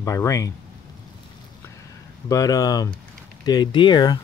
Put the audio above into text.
By rain. But the idea